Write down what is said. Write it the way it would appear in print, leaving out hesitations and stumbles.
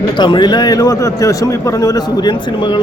തമിഴിലായാലും അത് അത്യാവശ്യം ഈ പറഞ്ഞ പോലെ സൂര്യൻ സിനിമകൾ.